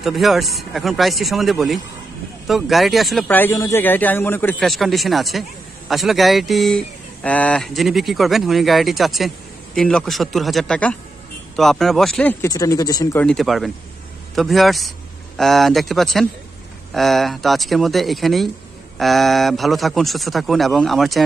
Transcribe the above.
তো ভিউয়ার্স, এখন প্রাইসটি সম্বন্ধে বলি। তো গাড়িটি আসলে প্রাইস অনুযায়ী গাড়িটি আমি মনে করি ফ্রেশ কন্ডিশনে আছে। আসলে গাড়িটি যিনি বিক্রি করবেন উনি গাড়িটি চাচ্ছে 3,70,000 টাকা। তো আপনারা বসলে কিছুটা নেগোসিয়েশন করে নিতে পারবেন। তো ভিউয়ার্স, দেখতে পাচ্ছেন। তো আজকের মধ্যে এখানেই। ভালো থাকুন, সুস্থ থাকুন এবং আমার চ্যানেল।